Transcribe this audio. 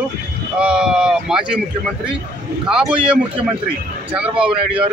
మాజీ ముఖ్యమంత్రి, కాబోయే ముఖ్యమంత్రి చంద్రబాబు నాయుడు గారు.